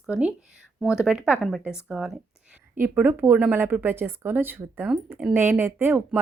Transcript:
మూత పెట్టి పక్కన పెట్టేసుకోవాలి. ఇప్పుడు పూర్ణం ఎలా ప్రిపేర్ చేసుకోవాలో చూద్దాం. నేనైతే ఉప్మా.